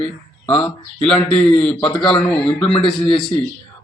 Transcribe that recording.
ఇలాంటి పథకాలను ఇంప్లిమెంటేషన్ చేసి.